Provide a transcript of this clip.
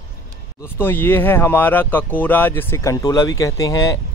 दोस्तों ये है हमारा ककोरा, जिसे कंटोला भी कहते हैं।